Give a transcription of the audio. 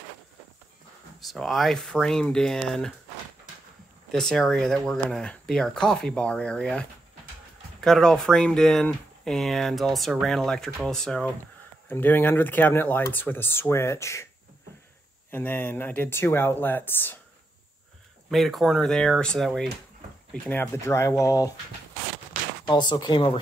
So I framed in this area that we're gonna be our coffee bar area. Got it all framed in and also ran electrical. So I'm doing under the cabinet lights with a switch. And then I did two outlets, made a corner there so that way we can have the drywall. Also came over